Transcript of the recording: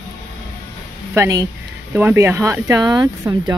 Funny. There won't be a hot dog, some dog.